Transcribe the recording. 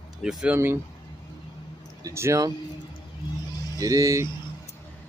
You feel me? The gym. You dig?